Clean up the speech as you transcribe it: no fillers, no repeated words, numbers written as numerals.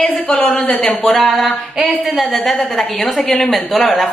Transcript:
Ese color no es de temporada, este es la, que yo no sé quién lo inventó, la verdad.